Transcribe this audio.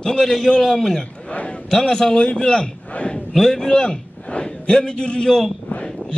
Tong'orie yiok loomunyak, tang'asa loipi lang', loipi lang', emijurr yiok.